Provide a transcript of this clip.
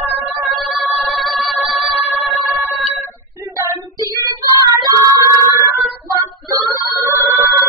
Dan tibalah waktu.